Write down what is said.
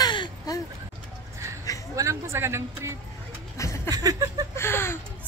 Walang basagan ng trip.